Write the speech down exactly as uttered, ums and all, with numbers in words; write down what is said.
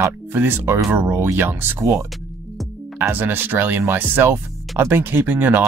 For this overall young squad. As an Australian myself, I've been keeping an eye